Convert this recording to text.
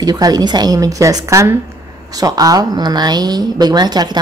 Video kali ini saya ingin menjelaskan soal mengenai bagaimana cara kita